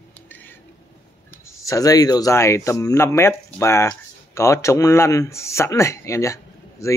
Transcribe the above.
Sợi dây độ dài tầm 5 m và có chống lăn sẵn này anh em nhé. Dây.